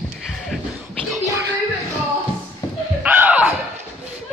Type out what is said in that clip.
We got water. Ah!